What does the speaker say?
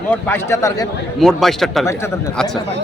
মোট 22টা টার্গেট। মোট 22টার target. 22টা target। আচ্ছা।